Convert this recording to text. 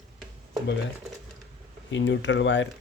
बघा, ही neutral wire.